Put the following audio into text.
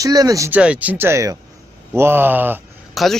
실내는 진짜 진짜예요. 와, 가죽.